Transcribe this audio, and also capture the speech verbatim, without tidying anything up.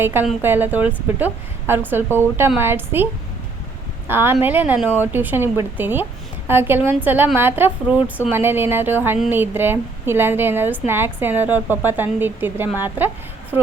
ಕೈಕಾಲು ಮುಖ ಎಲ್ಲ ತೊಳಸ್ಬಿಟ್ಟು ಅವ್ರಿಗೆ ಸ್ವಲ್ಪ ಊಟ ಮಾಡಿಸಿ ಆಮೇಲೆ ನಾನು ಟ್ಯೂಷನಿಗೆ ಬಿಡ್ತೀನಿ. ಕೆಲವೊಂದು ಸಲ ಮಾತ್ರ ಫ್ರೂಟ್ಸು, ಮನೇಲಿ ಏನಾದರೂ ಹಣ್ಣು ಇದ್ದರೆ, ಇಲ್ಲಾಂದರೆ ಏನಾದರೂ ಸ್ನ್ಯಾಕ್ಸ್ ಏನಾದರೂ ಅವ್ರ ಪಪ್ಪ ತಂದಿಟ್ಟಿದ್ದರೆ ಮಾತ್ರ. ಫ್ರೂ.